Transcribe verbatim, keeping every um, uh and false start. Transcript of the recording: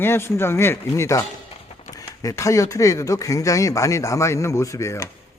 순정휠입니다. 네, 타이어 tread도 굉장히 많이 남아있는 모습이에요.